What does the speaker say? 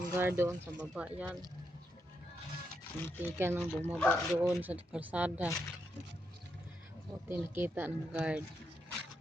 Guard doon sa baba yan. Muntikan nang bumaba doon sa kalsada. Buti nakita ng guard.